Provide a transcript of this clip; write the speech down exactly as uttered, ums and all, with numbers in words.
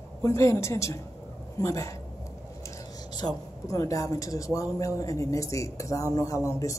Wasn't paying attention. My bad. So we're gonna dive into this watermelon and then that's it, because I don't know how long this